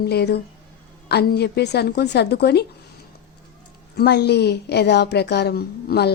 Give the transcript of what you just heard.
లేదు అని చెప్పేసి అనుకొని సర్దుకొని మళ్ళీ యథాప్రకారం మళ్ళీ.